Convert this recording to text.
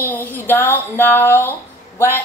He don't know what